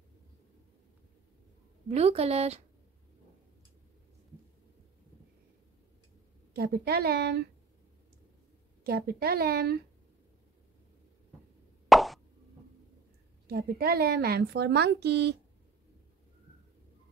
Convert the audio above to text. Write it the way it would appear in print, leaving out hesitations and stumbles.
Blue color. Capital M, capital M, capital M, M for monkey.